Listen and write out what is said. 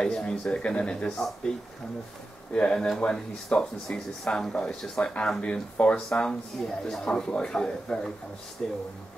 Music, and then it just upbeat kind of. Yeah, and then when he stops and sees his Sam guy, it's just like ambient forest sounds. just kind of like cut it very kind of still and.